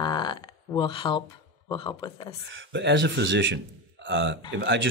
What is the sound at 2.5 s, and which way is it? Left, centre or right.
Speech, right.